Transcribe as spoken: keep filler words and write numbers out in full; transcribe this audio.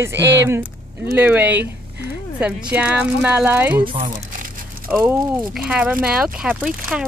Is in Louis. Some jam mallows. Oh, caramel, Cadbury caramel.